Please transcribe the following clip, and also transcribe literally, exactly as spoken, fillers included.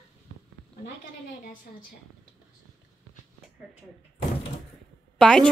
When I got in there, that's how it her church. Bye.